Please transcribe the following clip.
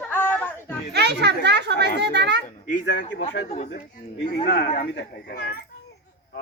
এই সব যা সবাই যে দাঁড়া। এই জায়গা কি বসায় দেবো ওদের? এই আমি দেখাই।